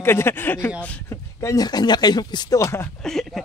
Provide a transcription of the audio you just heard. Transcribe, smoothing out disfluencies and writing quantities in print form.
Kanya-kanya kayong pisto ah.